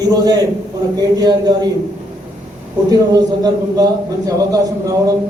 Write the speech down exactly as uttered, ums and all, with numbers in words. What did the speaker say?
ఈరోజే మన కేటీఆర్ గారి పుట్టినరోజు సందర్భంగా మంచి అవకాశం రావడం.